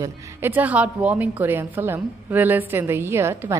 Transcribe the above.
It's a heartwarming Korean film released in the year